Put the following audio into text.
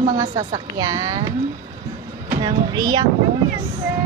Mga sasakyan ng Bria Homes.